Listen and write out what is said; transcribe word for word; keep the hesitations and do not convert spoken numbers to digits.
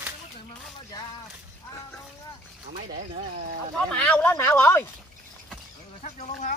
Mấy để nữa. Không có màu lên màu rồi.